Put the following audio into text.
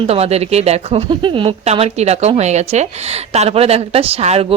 তোমাদেরকে দেখো মুখটা আমার কীরকম হয়ে গেছে। তারপরে দেখো একটা ষাঁড়।